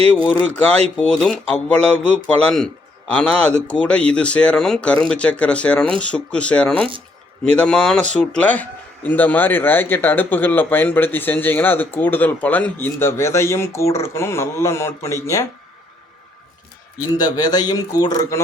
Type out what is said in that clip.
ஒரு காய் போதும், அவ்வளவு பலன். ஆனால் அது கூட இது சேரணும், கரும்பு சக்கரை சேரணும், சுக்கு சேரணும். மிதமான சூட்டில் இந்த மாதிரி ராக்கெட் அடுப்புகளில் பயன்படுத்தி செஞ்சீங்கன்னா அது கூடுதல் பலன். இந்த விதையும் கூட இருக்கணும், நல்லா நோட் பண்ணிக்கங்க. இந்த விதையும் கூட இருக்கணும்.